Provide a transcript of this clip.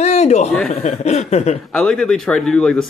Yeah. I like that they tried to do like the